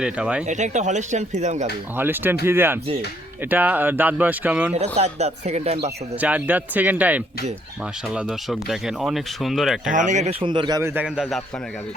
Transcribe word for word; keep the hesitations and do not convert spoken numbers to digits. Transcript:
এটা ভাই? এটা একটা হলস্টেইন ফ্রিজিয়ান গাবি। Holstein Friesian. জি। এটা আহ, দাঁত বয়স কেমন? এটা চার দাঁত, সেকেন্ড টাইম বাচ্চা দিয়েছে। চার দাঁত, সেকেন্ড টাইম। জি। মাশাআল্লাহ, দর্শক দেখেন অনেক সুন্দর একটা গাভী। অনেক একটা সুন্দর গাবি, দেখেন দাঁত পানের গাবি।